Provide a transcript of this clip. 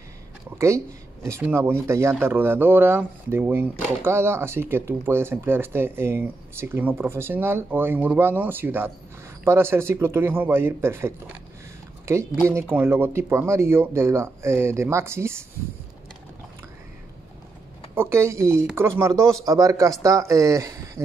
Ok, es una bonita llanta rodadora de buen cocada, así que tú puedes emplear este en ciclismo profesional o en urbano ciudad. Para hacer cicloturismo va a ir perfecto. Ok, viene con el logotipo amarillo de Maxxis. Ok, y Crossmark 2 abarca hasta